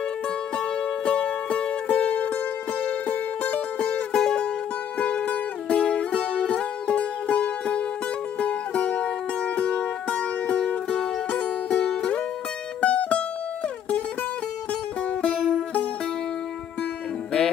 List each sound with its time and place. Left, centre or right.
0.6 s music: left
4.9 s music: left
11.8 s music: left
14.7 s music: left